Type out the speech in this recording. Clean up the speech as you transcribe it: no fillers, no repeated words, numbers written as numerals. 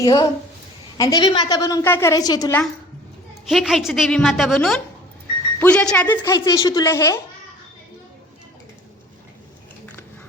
हो. आणि देवी माता बनून काय करायचे तुला? हे खायचं देवी माता बनून? पूजाच्या आधीच खायचं इशू तुला हे?